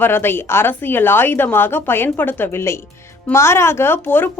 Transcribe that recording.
அவர் அதை அரசியல் ஆயுதமாக பயன்படுத்தவில்லை. மாறாக பொறுப்பு.